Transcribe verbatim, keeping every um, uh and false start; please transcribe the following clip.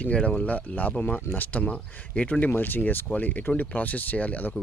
వేయడం వల్ల లాభమా నష్టమా, ఎటువంటి మల్చింగ్ వేసుకోవాలి, ఎటువంటి ప్రాసెస్ చేయాలి, అదొక.